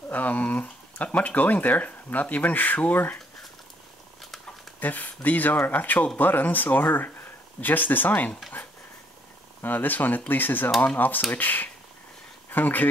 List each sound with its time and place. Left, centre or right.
0.1 s speech: left
4.7 s speech: left
9.6 s speech: left